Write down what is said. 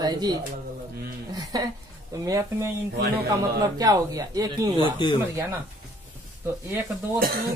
है जी। तो मैथ में इन तीनों का मतलब क्या हो गया, एक ही हुआ, समझ गया ना। तो 1 2 3।